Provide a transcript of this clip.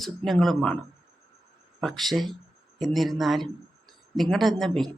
സ്വപ്നങ്ങളുമാണ്. പക്ഷേ എന്നിരുന്നാലും നിങ്ങളുടെ എന്ന വ്യക്തി.